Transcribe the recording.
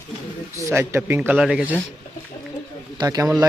সাইডটা pink colour রেখেছে। তা কেমন লাগে?